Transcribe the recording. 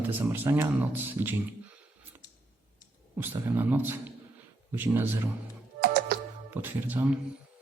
Zamarzania, noc, dzień. Ustawiam na noc, godzina 0. Potwierdzam.